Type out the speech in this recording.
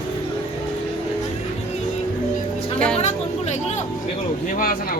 ছানা কোনগুলো? এগুলো? এগুলো ঘেভা আছে না।